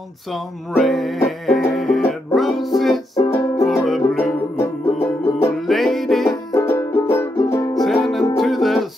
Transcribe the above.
Some red roses for a blue lady. Send them to the